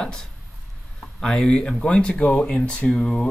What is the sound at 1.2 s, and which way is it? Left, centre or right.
Speech, centre.